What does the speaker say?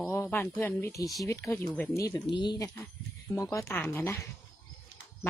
บ้านเพื่อนวิถีชีวิตเขาอยู่แบบนี้แบบนี้นะคะมันก็ต่างกันนะ